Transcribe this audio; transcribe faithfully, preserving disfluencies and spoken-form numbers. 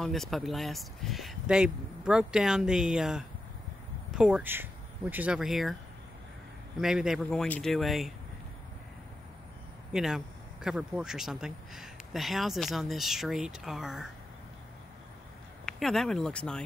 This puppy lasts. They broke down the uh, porch, which is over here. And maybe they were going to do a, you know, covered porch or something. The houses on this street are, yeah, that one looks nice.